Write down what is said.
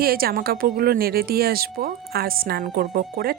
এই জামা কাপড়গুলো নেড়ে দিয়ে আসবো আর স্নান করব, করে।